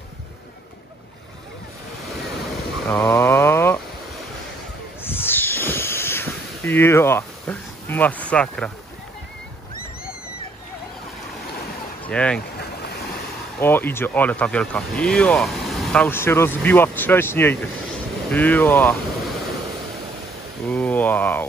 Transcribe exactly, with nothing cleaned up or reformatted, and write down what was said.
O. Jo. Masakra. Pięknie. O, idzie, ale ta wielka. Jo. Ta już się rozbiła wcześniej. Jo. Wow.